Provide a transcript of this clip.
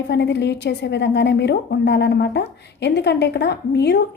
అనేది లీడ్ చేసే విధంగానే మీరు ఉండాలన్నమాట. ఎందుకంటే ఇక్కడ మీరు